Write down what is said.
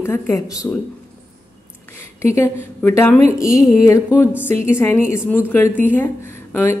का कैप्सूल, ठीक है। Vitamin E hair को silkie shiny smooth करती है।